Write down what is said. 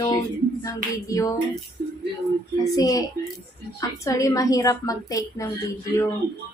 Ng video. Kasi actually mahirap mag-take ng video.